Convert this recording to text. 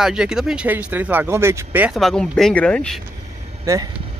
Aqui dá pra gente registrar esse vagão, ver de perto, um vagão bem grande, né?